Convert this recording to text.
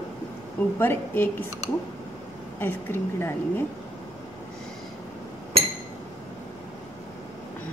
ऊपर एक इसको आइसक्रीम की डालेंगे।